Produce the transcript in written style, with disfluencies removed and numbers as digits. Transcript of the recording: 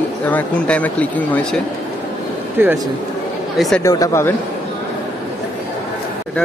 কোন টাইমে ক্লিকিং হয়েছে, ঠিক আছে। এই সাইডে ওটা পাবেন। এটা।